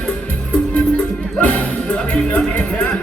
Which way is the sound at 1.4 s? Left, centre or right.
Left.